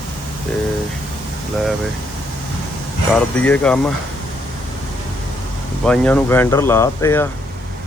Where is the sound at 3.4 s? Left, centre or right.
Centre.